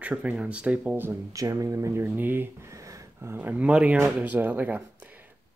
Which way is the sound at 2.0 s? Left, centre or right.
Right.